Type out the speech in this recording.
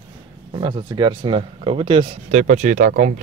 Mes atsigersime kavutės, taip pat čia į tą